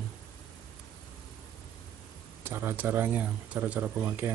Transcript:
Cara-caranya, cara-cara pemakaian.